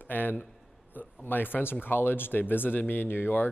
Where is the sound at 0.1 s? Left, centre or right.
Left.